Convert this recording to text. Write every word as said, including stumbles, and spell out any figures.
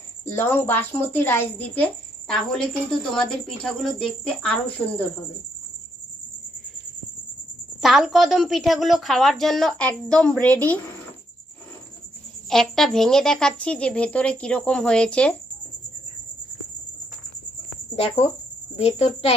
Long basmati rice দিতে, তাহলে কিন্তু তোমাদের পিঠাগুলো দেখতে আরও সুন্দর হবে। তালকদম পিঠাগুলো খাওয়ার জন্য একদম রেডি। একটা ভেঙে দেখাচ্ছি যে ভেতরে কীরকম হয়েছে। দেখো ভেতরটা।